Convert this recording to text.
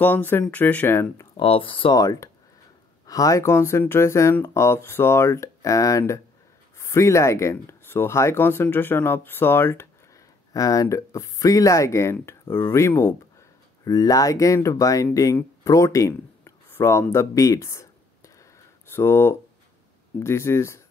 Concentration of salt, high concentration of salt and free ligand. So high concentration of salt and free ligand remove ligand binding protein from the beads. So this is